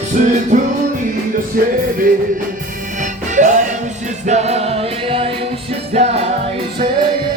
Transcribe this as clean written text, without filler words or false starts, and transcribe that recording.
Przytuli do siebie. A jemu się zdaje, a jemu się zdaje, że.